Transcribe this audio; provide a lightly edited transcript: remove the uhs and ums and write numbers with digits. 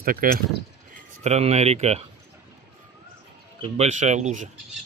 Такая странная река, как большая лужа.